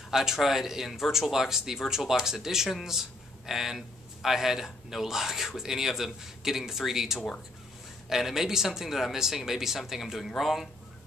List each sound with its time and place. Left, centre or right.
0.1 s speech: centre